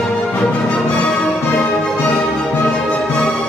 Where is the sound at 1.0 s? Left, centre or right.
Centre.